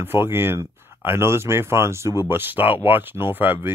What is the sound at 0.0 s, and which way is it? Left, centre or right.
Speech, right.